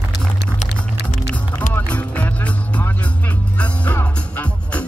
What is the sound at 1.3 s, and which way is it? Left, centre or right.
Music, centre.